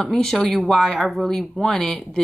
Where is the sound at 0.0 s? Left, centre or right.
Centre.